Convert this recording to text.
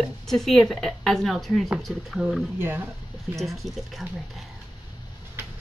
To see if, as an alternative to the cone, if we just keep it covered.